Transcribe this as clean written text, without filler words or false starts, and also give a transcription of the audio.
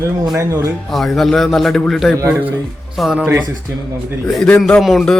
3500. ആ, ഇത് നല്ല നല്ല അടിപൊളി ടൈപ്പ് സാധനമാണ്. 360 നമുക്ക് തിരിക്കാം. ഇത് എന്താ എമൗണ്ട്?